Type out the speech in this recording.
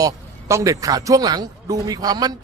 ต้องเด็ดขาดช่วงหลังดูมีความมั่น